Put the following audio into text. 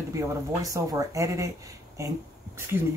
To be able to voice over or edit it, and excuse me,